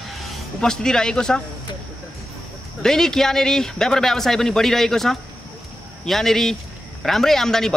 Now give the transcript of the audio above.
उपस्थिति रहेको छ। दैनिक यहाँनिर व्यापार व्यवसाय पनि बढिरहेको छ। यहाँनिर राम्रै आम्दानी।